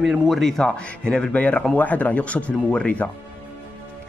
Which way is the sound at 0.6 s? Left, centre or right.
Centre.